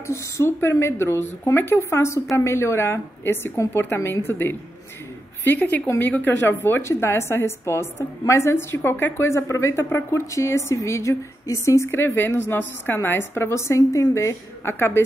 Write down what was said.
Super medroso. Como é que eu faço para melhorar esse comportamento dele? Fica aqui comigo que eu já vou te dar essa resposta, mas antes de qualquer coisa, aproveita para curtir esse vídeo e se inscrever nos nossos canais para você entender a cabeça.